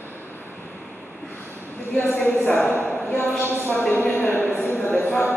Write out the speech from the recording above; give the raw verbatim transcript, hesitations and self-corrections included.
Diastemizare. Ea știți foarte bine că reprezintă, de fapt,